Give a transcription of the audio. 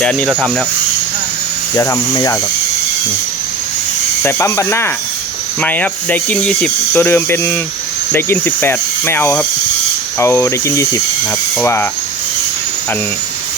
แต่อันนี้เราทำแล้ว เดี๋ยวทำไม่ยากหรอก นี่ ใส่ปั๊มปันหน้าใหม่ครับไดกิน20ตัวเดิมเป็นไดกิน18ไม่เอาครับ เอาไดกิน20นะครับ เพราะว่า อัน